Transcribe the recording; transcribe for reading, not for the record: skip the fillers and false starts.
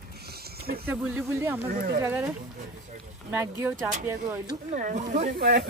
ଏତେ ବୁଲି ବୁଲି ଆମେ ଗୋଟେ ଜାଗାରେ ମ୍ୟାଗି ଆଉ ଚା ପିଇବାକୁ ରହିଲୁ।